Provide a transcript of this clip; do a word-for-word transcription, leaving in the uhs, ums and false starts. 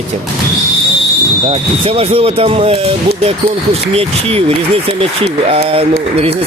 Так, і це важливо, там е, буде конкурс м'ячів, різниця м'ячів, а ну, різниця.